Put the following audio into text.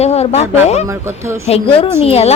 ওর বাপে বাবা মার কথাও হে গরু নিয়ে।